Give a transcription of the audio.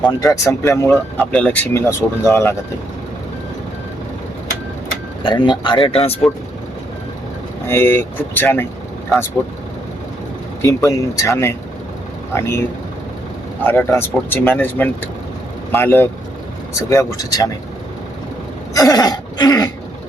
Contract संपल्यामुळं आपल्या लक्ष्मीला सोडून जावं लागत आहे, कारण आर्य ट्रान्सपोर्ट हे खूप छान आहे. ट्रान्सपोर्ट टीम पण छान आहे आणि आर्य ट्रान्सपोर्टची मॅनेजमेंट, मालक, सगळ्या गोष्टी छान आहेत.